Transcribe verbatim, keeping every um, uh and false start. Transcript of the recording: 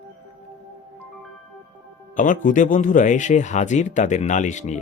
আমার খুদে বন্ধুরা এসে হাজির তাদের নালিশ নিয়ে।